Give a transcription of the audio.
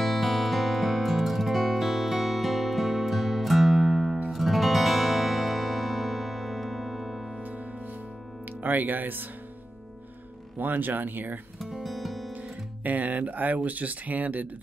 All right, guys, Juan John here, and I was just handed